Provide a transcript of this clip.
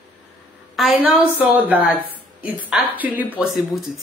I now saw that it's actually possible to